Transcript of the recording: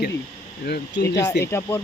এটা চুনরি সিল্ক। এটা।